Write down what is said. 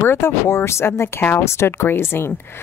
Where the horse and the cow stood grazing.